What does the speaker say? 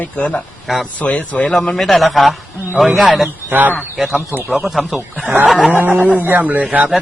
ไม่เกินอ่ะ ครับ สวยสวยแล้วมันไม่ได้ราคาเอาง่ายๆเลย ครับ แกทำถูกเราก็ทำถูก ครับเยี่ยมเลยครับ และ